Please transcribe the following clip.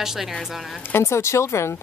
Especially in Arizona. And so children.